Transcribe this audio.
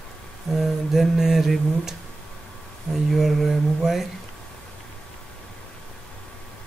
Then reboot your mobile.